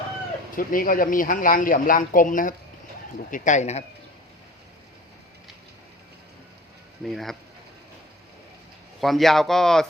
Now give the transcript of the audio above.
ชุดนี้ก็จะมีทั้งรางเหลี่ยมรางกลมนะครับ ดูใกล้ๆนะครับ นี่นะครับ ความยาวก็